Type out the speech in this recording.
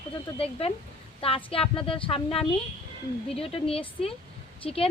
পর্যন্ত দেখবেন। তা আজকে আপনাদের সামনে আমি ভিডিওটা নিয়ে এসেছি চিকেন।